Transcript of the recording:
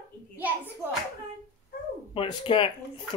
Yes, what? Let's get